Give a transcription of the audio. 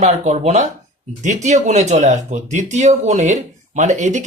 আর করব না, দ্বিতীয় গুণে চলে আসবো। দ্বিতীয় গুণের মানে এদিকে।